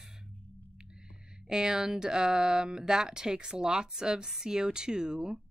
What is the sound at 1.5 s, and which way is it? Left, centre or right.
Speech, centre.